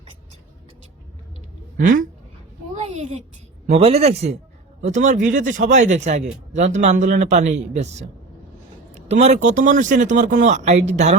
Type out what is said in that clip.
হুম? মোবাইলে দেখছি। মোবাইলে দেখছে? ও তোমার ভিডিওতে সবাই দেখছে আগে, যখন তুমি আন্দোলনে পানি বেচছো। তোমার কত মানুষ চেনে, তোমার কোনো আইডি ধারণা?